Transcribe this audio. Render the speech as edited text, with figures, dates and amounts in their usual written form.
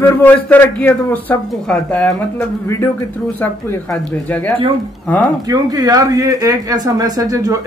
फिर वो इस तरह किया तो वो सबको खत आया, मतलब वीडियो के थ्रू सबको ये खत भेजा गया। क्यों? हाँ, क्योंकि यार ये एक ऐसा मैसेज है जो।